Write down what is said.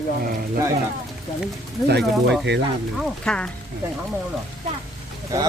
แล้วก็ ใส่กระบวยเทราดเลย ค่ะ แต่งหางแมวเหรอ ครับ